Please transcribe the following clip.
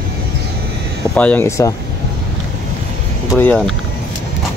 Papayang isa. Siyempre yan.